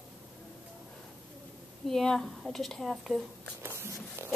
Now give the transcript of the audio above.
Yeah, I just have to.